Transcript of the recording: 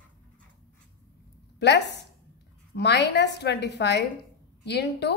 Plus minus 25 into.